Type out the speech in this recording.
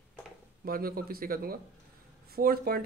बाद में कॉपी सिखा दूंगा। Fourth point.